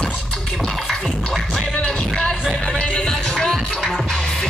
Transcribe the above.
Время начинать, время, время начинать.